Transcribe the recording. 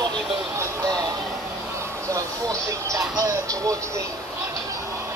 Body movement there. So forcing Taher towards the